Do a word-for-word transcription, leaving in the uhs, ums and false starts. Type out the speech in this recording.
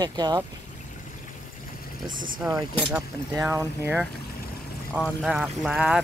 Pick up. This is how I get up and down here on that ladder.